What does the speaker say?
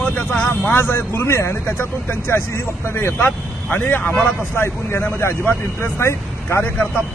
त्याचा हा माज आहे, गुर्मी आहे आणि त्याच्यातून त्यांची अशी ही वक्तव्य येतात आणि आम्हाला तसलं ऐकून घेण्यामध्ये अजिबात इंटरेस्ट नाही. कार्यकर्ता.